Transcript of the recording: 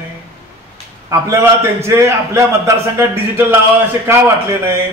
आपल्याला त्यांचे आपल्या मतदारसंघात डिजिटल लावावे असे का वाटले नाही?